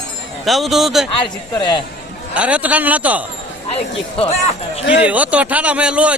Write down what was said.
যাও তো। আর শীত করে। আরে এত ঠান্ডা না তো। আরে কি কর? কি রে, অত ঠান্ডা মেয়ে লো।